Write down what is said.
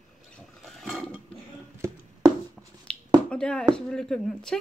Og der har jeg selvfølgelig købt nogle ting.